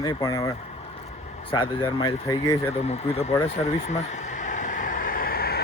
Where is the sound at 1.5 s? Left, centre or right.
Centre.